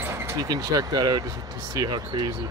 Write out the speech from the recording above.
So you can check that out to see how crazy.